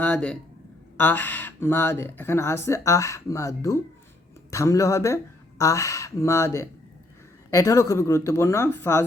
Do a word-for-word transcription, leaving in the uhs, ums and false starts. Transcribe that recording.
আহমাদে, এখানে আছে আহমাদু, থামলে হবে আহমাদে। এটা হলো খুবই গুরুত্বপূর্ণ। ফা।